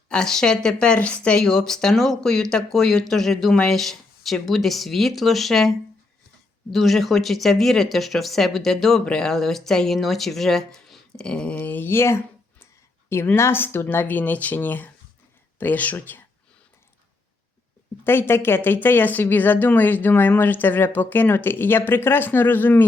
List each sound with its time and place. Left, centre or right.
0.1 s speech: centre
11.5 s speech: left
18.0 s speech: left